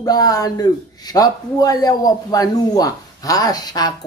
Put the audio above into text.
Danö, sambua yaŵa mbanua, ha